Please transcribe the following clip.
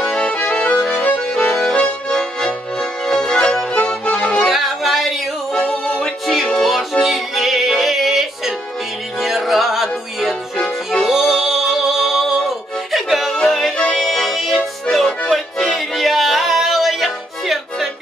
Говорю, чего ж не весел или не радует житье? Говорит, что потерял я сердце.